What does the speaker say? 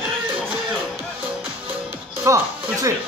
쏴! 그렇지.